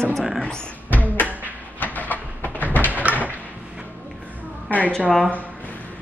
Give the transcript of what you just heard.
Sometimes. All right, y'all.